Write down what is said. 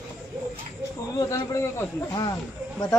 वो भी बताना पड़ेगा कौन? हाँ, बता।